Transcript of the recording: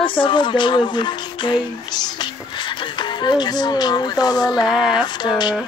Myself I'm doing with games. With all the laughter.